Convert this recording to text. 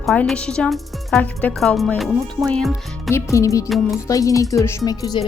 Paylaşacağım. Takipte kalmayı unutmayın. Yepyeni videomuzda yine görüşmek üzere.